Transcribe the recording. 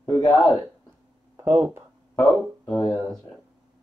Who got it? Pope. Pope? Oh, yeah, that's right.